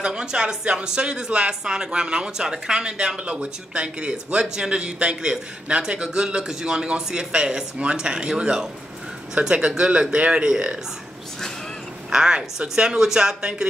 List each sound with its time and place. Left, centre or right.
0.0 s speech: centre
12.1 s speech: centre